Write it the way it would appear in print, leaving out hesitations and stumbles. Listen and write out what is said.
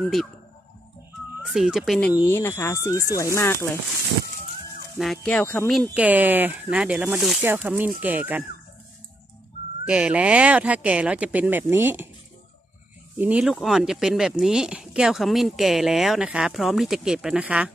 ดิบ สีจะเป็นอย่างนี้นะคะ สีสวยมากเลย นะแก้วขมิ้นแก่นะเดี๋ยวเรามาดูแก้วขมิ้นแก่กัน แก่แล้วถ้าแก่แล้วจะเป็นแบบนี้ ทีนี้ลูกอ่อนจะเป็นแบบนี้ แก้วขมิ้นแก่แล้วนะคะ พร้อมที่จะเก็บแล้วนะคะ